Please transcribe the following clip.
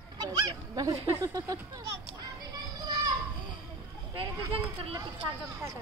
तेरे तो जंग कर ले पीछे आगे।